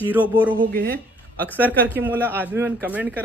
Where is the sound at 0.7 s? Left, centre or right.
Right.